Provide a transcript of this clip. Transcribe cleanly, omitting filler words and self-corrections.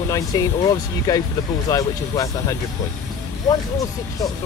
19, or obviously you go for the bullseye, which is worth 100 points. Once all 6 shots are